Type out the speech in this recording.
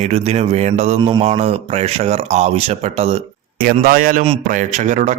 അനിരുദ്ധിന് വേണ്ടതെന്നുമാണ് പ്രേക്ഷകർ ആവശ്യപ്പെട്ടത്. എന്തായാലും പ്രേക്ഷകരുടെ